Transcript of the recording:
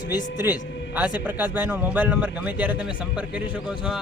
20 30. આ છે પ્રકાશભાઈનો mobile number. ગમે ત્યારે તમે સંપર્ક કરી શકો છો.